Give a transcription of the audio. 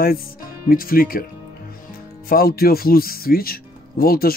Lights mit Flicker. Faulty of loose switch, Voltage.